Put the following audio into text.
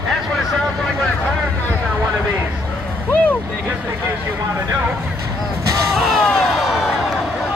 That's what it sounds like when a tire goes on one of these. Woo! Just in case you want to know.